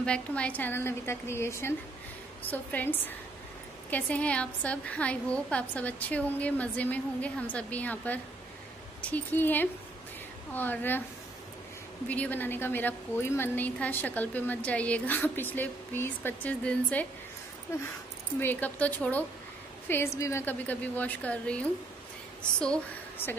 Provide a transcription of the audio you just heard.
Back to my channel Navita creation. So friends, कैसे हैं आप सब? I hope आप सब अच्छे होंगे, मज़े में होंगे। हम सब भी यहाँ पर ठीक ही हैं। और वीडियो बनाने का मेरा कोई मन नहीं था, शक्ल पे मत जाइएगा। पिछले 20-25 दिन से मेकअप तो छोड़ो, फेस भी मैं कभी कभी वॉश कर रही हूँ। सो शक्ल।